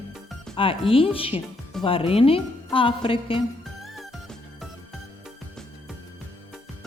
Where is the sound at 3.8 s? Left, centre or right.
Centre.